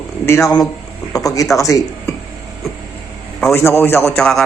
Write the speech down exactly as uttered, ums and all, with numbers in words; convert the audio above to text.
Hindi na ako magpapakita kasi pawis na pawis ako tsaka.